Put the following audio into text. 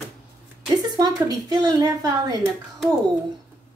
This is one could be feeling left out in the cold.